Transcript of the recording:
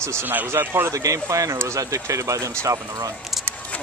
Tonight, was that part of the game plan, or was that dictated by them stopping the run?